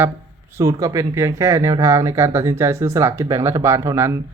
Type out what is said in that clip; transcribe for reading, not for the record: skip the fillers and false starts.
สูตรก็เป็นเพียงแค่แนวทางในการตัดสินใจซื้อสลากกินแบ่งรัฐบาลเท่านั้น